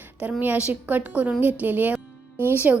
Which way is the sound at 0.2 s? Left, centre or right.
Centre.